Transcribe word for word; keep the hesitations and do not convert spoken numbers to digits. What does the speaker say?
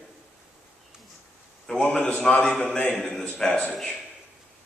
The woman is not even named in this passage.